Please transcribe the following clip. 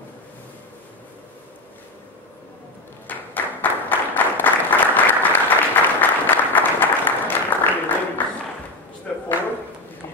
Okay, ladies, step forward.